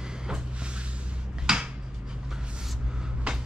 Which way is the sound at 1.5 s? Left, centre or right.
Centre.